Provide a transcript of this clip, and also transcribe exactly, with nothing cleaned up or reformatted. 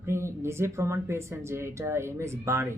আপনি নিজে প্রমাণ পেয়েছেন যে এটা এমএইচ বাড়ে।